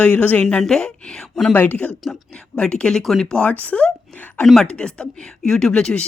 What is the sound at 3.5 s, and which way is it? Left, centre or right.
Speech, left.